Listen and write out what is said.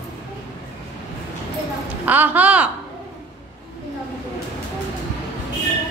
आहा.